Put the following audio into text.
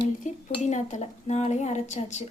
மல்லி, புதினா தழை நாளையும் அரைச்சாச்சு.